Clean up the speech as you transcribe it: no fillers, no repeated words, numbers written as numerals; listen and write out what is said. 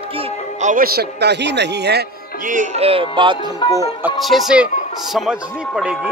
की आवश्यकता ही नहीं है। ये बात हमको अच्छे से समझनी पड़ेगी।